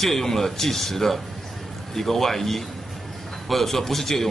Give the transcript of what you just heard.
借用了纪实的一个外衣，或者说不是借用。